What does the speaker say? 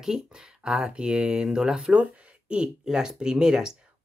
Aquí haciendo la flor y las primeras